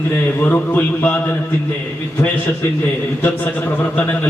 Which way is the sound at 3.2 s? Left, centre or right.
Left.